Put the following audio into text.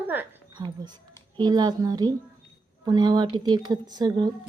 हा बस. ही लागणारी पुन्हा वाटीत एकच सगळं.